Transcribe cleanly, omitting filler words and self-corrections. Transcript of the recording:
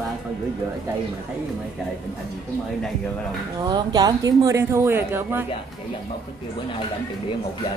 Coi giữa giữa cây mà thấy mà trời tình hình cái mơi này rồi bắt đầu. Ồ, ông trời, ông chuyển mưa đen thui rồi kìa ông ơi. Chạy gần bóng cái kia bữa nay làm tiền điện 1 giờ.